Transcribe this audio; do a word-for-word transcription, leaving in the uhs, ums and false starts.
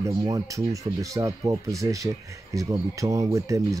Them one twos from the southpaw position. He's gonna be toying with them. He's